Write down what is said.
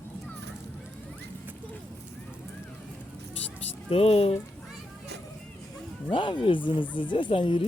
Pişt pişt do. Ne yapıyorsunuz siz ya? Sen yürü.